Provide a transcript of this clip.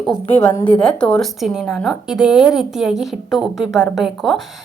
ಉಬ್ಬಿ ಬಂದಿದೆ, ತೋರಿಸ್ತೀನಿ ನಾನು. ಇದೇ ರೀತಿಯಾಗಿ ಹಿಟ್ಟು ಉಬ್ಬಿ ಬರಬೇಕು.